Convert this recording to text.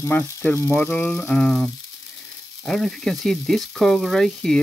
Master model. I don't know if you can see this cog right here.